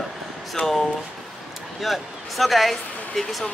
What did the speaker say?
So, yun. So guys, thank you so